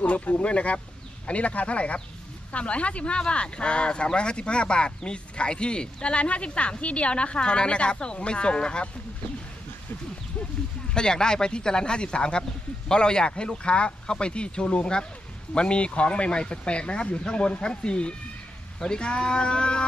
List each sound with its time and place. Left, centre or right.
0.0 s speech: left
10.9 s speech: centre